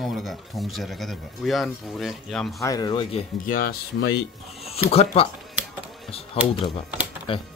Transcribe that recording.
ꯉꯧꯔꯒ ꯊꯣꯡꯖꯔꯒꯗꯕ꯫ ꯎꯌꯥꯟ ꯄꯨꯔꯦ, ꯌꯥꯝ ꯍꯥꯏꯔꯔꯣꯏꯒꯦ꯫ ꯒ꯭ꯌꯥꯁ ꯃꯩ ꯆꯨꯈꯠꯄ ꯑꯁ ꯍꯧꯗ꯭ꯔꯕ꯫